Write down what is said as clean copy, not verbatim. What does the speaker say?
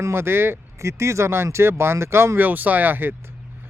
मध्ये किती जणांचे बांधकाम व्यवसाय आहेत?